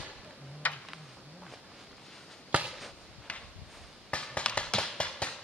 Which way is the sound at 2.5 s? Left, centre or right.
Right.